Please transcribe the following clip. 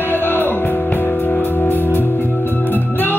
No.